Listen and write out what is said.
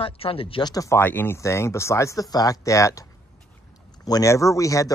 Not trying to justify anything besides the fact that whenever we had the